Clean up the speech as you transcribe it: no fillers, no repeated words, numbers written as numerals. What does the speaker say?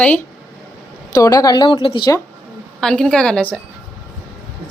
ताई, तोड्या काढल्या म्हटलं तिच्या, आणखीन काय घालायचं?